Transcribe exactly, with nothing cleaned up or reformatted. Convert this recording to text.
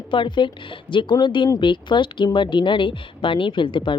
Perfect, যে কোনো দিন ব্রেকফাস্ট কিংবা ডিনারে বানিয়ে ফেলতে পারবেন।